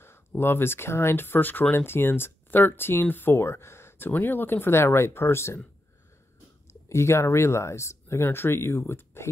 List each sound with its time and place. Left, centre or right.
0.4 s speech: left
4.1 s speech: left
6.9 s speech: left